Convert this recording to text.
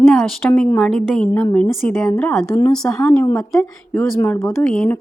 ಅಷ್ಟಮಿಗೆ ಮಾಡಿದ್ದೆ ಇನ್ನೂ ಮೆಣಸಿದೆ ಅಂದರೆ ಅದನ್ನು ಸಹ ನೀವು ಮತ್ತೆ ಯೂಸ್ ಮಾಡ್ಬೋದು, ಏನು.